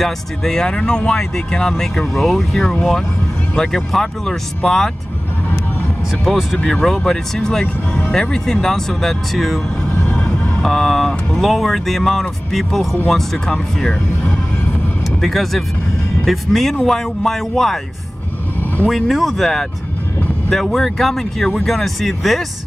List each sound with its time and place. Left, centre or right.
0.0 s speech: centre
6.2 s speech: centre
6.6 s speech: centre
7.6 s speech: left
8.1 s speech: centre
10.1 s music: left
10.6 s speech: centre
15.2 s speech: centre
18.9 s speech: centre